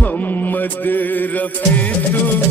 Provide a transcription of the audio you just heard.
Mohammad Rafi.